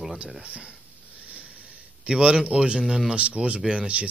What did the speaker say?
Olan tərəf. Divarın o üzündən naskvoz bu yana.